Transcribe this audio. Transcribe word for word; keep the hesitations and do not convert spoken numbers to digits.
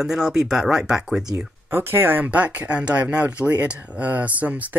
And then I'll be back right back with you. Okay, I am back and I have now deleted uh, some things.